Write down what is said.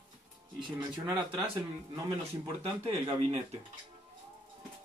Y sin mencionar atrás, el no menos importante, el gabinete.